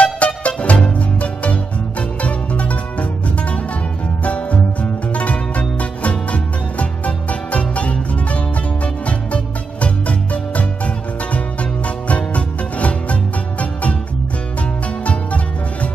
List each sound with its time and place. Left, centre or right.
0.0 s music: left
12.1 s music: left
15.0 s music: left